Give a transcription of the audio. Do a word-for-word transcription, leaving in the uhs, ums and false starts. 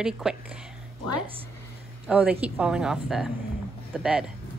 Pretty quick. What? Yes. Oh, they keep falling off the, the bed.